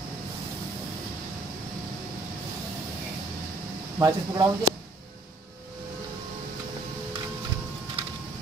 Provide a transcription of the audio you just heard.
माचिस पकड़ाओ मुझे।